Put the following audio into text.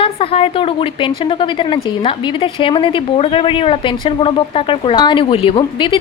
സഹായത്തോടുകൂടി പെൻഷൻ തുക വിതരണം ചെയ്യുന്ന വിവിധ ക്ഷേമനിധി ബോർഡുകൾ വഴിയുള്ള പെൻഷൻ ഗുണഭോക്താക്കൾക്കുള്ള ആനുകൂല്യവും വിവിധ